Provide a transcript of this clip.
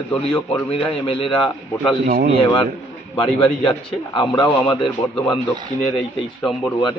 দলীয় কর্মীরা, এমএলএরা voter list নিয়ে এবার বাড়ি বাড়ি যাচ্ছে। আমরাও আমাদের বর্ধমান দক্ষিণের এই 23 নম্বর ওয়ার্ডে।